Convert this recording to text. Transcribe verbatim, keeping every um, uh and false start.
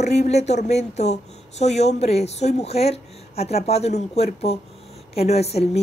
Horrible tormento, soy hombre, soy mujer, atrapado en un cuerpo que no es el mío.